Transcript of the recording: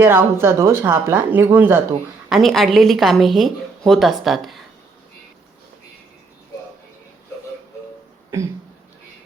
राहूचा दोष हा आपला निघून जातो आणि अडलेली कामे हे होत असतात.